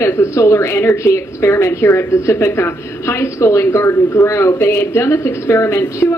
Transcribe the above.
As a solar energy experiment here at Pacifica High School in Garden Grove. They had done this experiment two